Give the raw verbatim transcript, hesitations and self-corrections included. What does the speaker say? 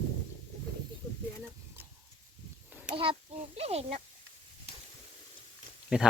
ไปหาปลูกได้เห็นเนาะ ไม่เฒ่า